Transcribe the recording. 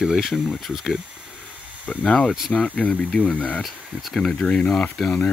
Which was good. But now it's not going to be doing that. It's going to drain off down there.